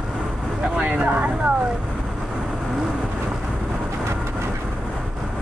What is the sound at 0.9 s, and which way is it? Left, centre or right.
Speech, right.